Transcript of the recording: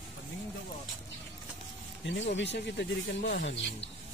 Ini kok bisa kita jadikan bahan?